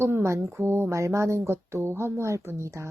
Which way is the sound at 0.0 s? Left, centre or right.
Right.